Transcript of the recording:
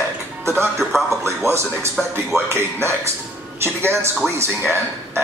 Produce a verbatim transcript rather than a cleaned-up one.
The doctor probably wasn't expecting what came next. She began squeezing and